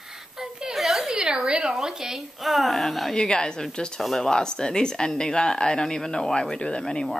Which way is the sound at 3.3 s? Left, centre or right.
Centre.